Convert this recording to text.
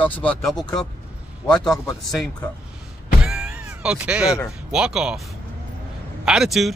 Talks about double cup. Why talk about the same cup? Okay. Better. Walk off. Attitude.